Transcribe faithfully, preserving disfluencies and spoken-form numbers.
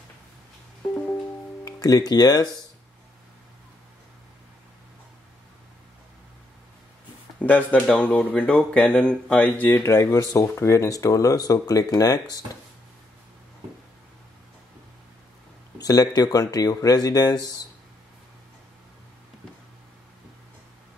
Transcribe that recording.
Click yes. That's the download window, Canon I J driver software installer. So click next. Select your country of residence.